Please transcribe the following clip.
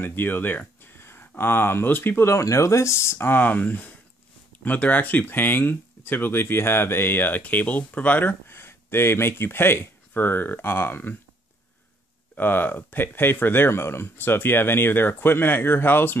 Of deal there. Most people don't know this, but they're actually paying. Typically, if you have a cable provider, they make you pay for their modem. So if you have any of their equipment at your house,